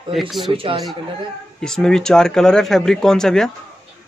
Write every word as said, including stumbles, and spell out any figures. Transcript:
एक और इसमें भी चार ही कलर है। इसमें भी चार कलर है। फैब्रिक कौन सा भैया?